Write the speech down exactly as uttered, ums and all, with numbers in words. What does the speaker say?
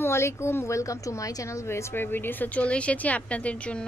আলাইকুম, welcome to my channel best by video. So চলে এসেছি আপনাদের জন্য।